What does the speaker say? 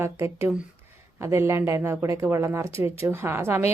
ബക്കറ്റും അതെല്ലാം ഉണ്ടായിരുന്നു. അത് കൂടെയൊക്കെ വെള്ളം നിറച്ച് വെച്ചു. ആ സമയം.